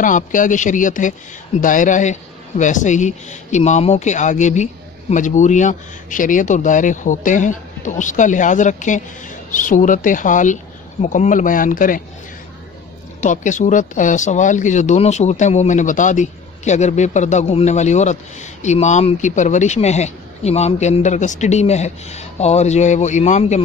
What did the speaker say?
आपके आगे शरीयत है, दायरा है, वैसे ही इमामों के आगे भी मजबूरियाँ, शरीयत और दायरे होते हैं, तो उसका लिहाज रखें, सूरत हाल मुकम्मल बयान करें। तो आपके सूरत सवाल की जो दोनों सूरतें वो मैंने बता दी कि अगर बेपर्दा घूमने वाली औरत इमाम की परवरिश में है, इमाम के अंडर कस्टडी में है और जो है वो इमाम के।